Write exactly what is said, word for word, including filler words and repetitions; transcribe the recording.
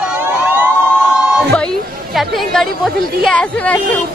भाई कहते हैं गाड़ी बहुत हिलती है, ऐसे वैसे।